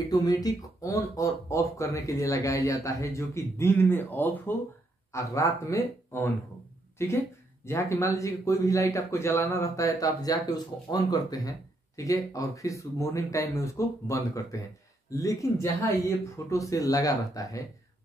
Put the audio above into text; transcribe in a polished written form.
Automatic on और of करने के लिए लगाया जाता है, जो कि दिन में ऑफ हो और रात में ऑन हो। ठीक है, जहाँ की मान लीजिए कि कोई भी लाइट आपको जलाना रहता है तो आप जाके उसको ऑन करते हैं, ठीक है, और फिर मॉर्निंग टाइम में उसको बंद करते हैं। लेकिन जहाँ ये फोटो सेल लगा रहता है।